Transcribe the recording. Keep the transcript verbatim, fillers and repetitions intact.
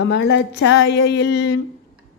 ശ്യാമളഛായയിൽ.